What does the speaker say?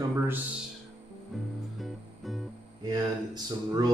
Cucumbers and some real